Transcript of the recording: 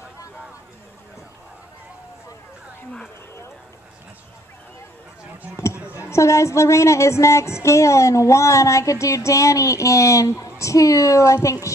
So guys, Lorena is next, Gail in 1. I could do Danny in 2. I think.